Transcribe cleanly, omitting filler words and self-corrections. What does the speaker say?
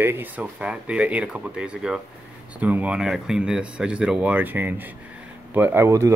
He's so fat. They ate a couple days ago. It's doing well, and I gotta clean this. I just did a water change, but I will do the